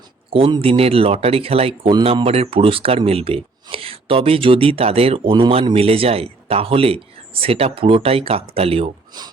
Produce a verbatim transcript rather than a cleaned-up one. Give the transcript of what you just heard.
কোন দিনের লটারি খেলায় কোন নাম্বারের পুরস্কার মিলবে। তবে যদি তাদের অনুমান মিলে যায়, তাহলে সেটা পুরোটাই কাকতালীয়।